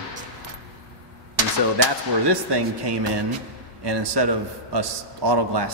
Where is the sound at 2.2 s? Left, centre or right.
Right.